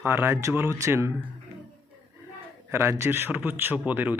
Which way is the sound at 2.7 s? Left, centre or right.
Right.